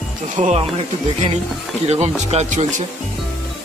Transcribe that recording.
তো আমরা একটু দেখে নিই কীরকম কাজ চলছে।